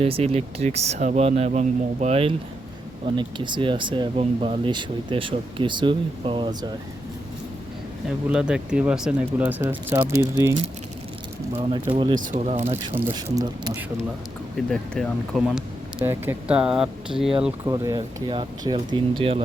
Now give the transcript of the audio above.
Electric সাবান এবং mobile অনেক কিছুই আছে এবং বালিশ হইতে সব কিছুই পাওয়া যায়। এগুলা দেখতেই পাচ্ছেন, এগুলো আছে চাবির রিং বা অনেকে বলে ছোড়া, অনেক সুন্দর সুন্দর মাশাআল্লাহ, খুবই দেখতে আনকমন। এক একটা 8 রিয়াল করে আর কি, 8 রিয়াল 3 রিয়াল।